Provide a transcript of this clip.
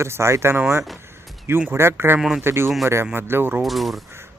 ಸಾಯ್ತಾನವ. ಇವ್ನ್ ಹೊಡ್ಯಾಕ ಟ್ರೈ ಮಾಡೋನ್ ತಡಿ ಮರ್ಯ. ಮೊದ್ಲೇ ಅವ್ರು ಇವ್ರು.